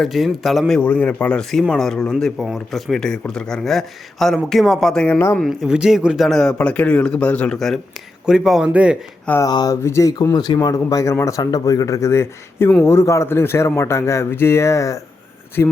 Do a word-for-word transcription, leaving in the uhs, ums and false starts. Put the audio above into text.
கட்சியின் தலைமை ஒருங்கிணைப்பாளர் சீமான் அவர்கள் வந்து இப்போ ஒரு ப்ரெஸ் மீட்டு கொடுத்துருக்காருங்க. அதில் முக்கியமாக பார்த்தீங்கன்னா விஜய் குறித்தான பல கேள்விகளுக்கு பதில் சொல்லியிருக்காரு. குறிப்பாக வந்து விஜய்க்கும் சீமானுக்கும் பயங்கரமான சண்டை போய்கிட்டு இருக்குது. இவங்க ஒரு காலத்துலேயும் சேர மாட்டாங்க. விஜயை சீமான்.